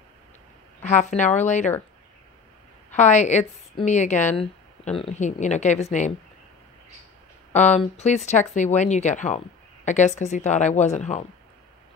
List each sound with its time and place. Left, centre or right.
0.9 s a woman's voice: left
3.0 s speech: left
7.5 s speech: left